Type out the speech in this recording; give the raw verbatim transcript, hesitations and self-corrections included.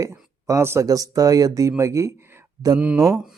பாசகஸ்தாய தீமகி தன்னோ.